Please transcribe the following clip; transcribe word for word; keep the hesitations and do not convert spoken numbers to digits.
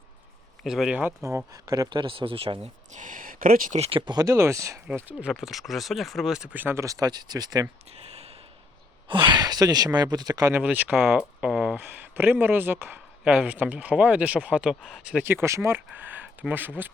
Із варігатного каріоптерису звичайний. Коротше, трошки походили, ось вже потрошку вже сонях фарбилисти починає доростати, цвісти. Ой, сьогодні ще має бути така невеличка о, приморозок. Я вже там ховаю дещо в хату. Це такий кошмар, тому що, господи,